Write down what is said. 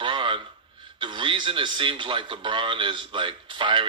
The reason it seems like LeBron is like firing.